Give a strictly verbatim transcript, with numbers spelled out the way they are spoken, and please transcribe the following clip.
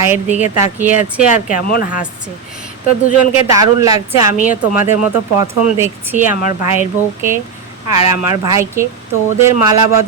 ভাইয়ের দিকে তাকিয়ে আছে আর কেমন হাসছে। তো দুজনকে দারুণ লাগছে। আমিও তোমাদের মতো প্রথম দেখছি আমার ভাইয়ের বউকে আর আমার ভাইকে। তো ওদের মালা বদল।